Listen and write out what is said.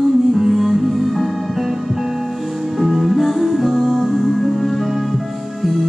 的命命，有若无？